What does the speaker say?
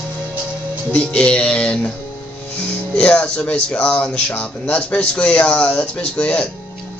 The inn. Yeah, so basically, oh, and the shop, and that's basically it.